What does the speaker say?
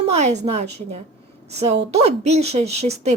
Має значення. Все одно більше 6.